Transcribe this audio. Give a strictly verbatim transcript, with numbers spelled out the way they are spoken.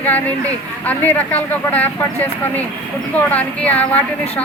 కానివ్వండి, అన్ని రకాలుగా కూడా ఏర్పాటు చేసుకొని కుట్టుకోవడానికి ఆ వాటిని.